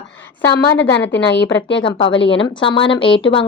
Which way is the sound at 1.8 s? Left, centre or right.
Left.